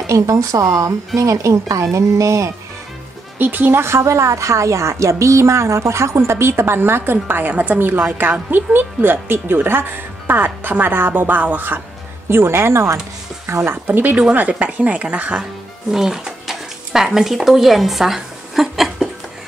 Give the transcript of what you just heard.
เองต้องซ้อมไม่งั้นเองตายแน่ๆ อีกทีนะคะ เวลาทาอย่าบี้มากนะ เพราะถ้าคุณตะบี้ตะบันมากเกินไปอ่ะมันจะมีรอยกาวนิดๆเหลือติดอยู่แต่ถ้าปาดธรรมดาเบาๆอะค่ะ อยู่แน่นอน เอาล่ะวันนี้ไปดูว่าเราจะแปะที่ไหนกันนะคะ นี่ แปะมันที่ตู้เย็นซะ